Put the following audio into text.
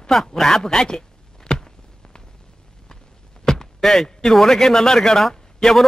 ஒரு ஆப்பு காய்ச்சி. டேய், இது உனக்கே நல்லா இருக்காடா? எவனோ.